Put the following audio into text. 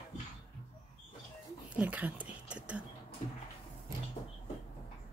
Lekker aan het eten dan.